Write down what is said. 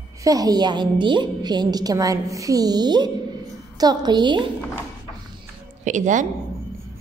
فهي عندي، في عندي كمان في تقي، فإذا.